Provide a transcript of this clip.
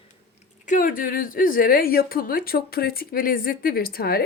Gördüğünüz üzere yapımı çok pratik ve lezzetli bir tarif.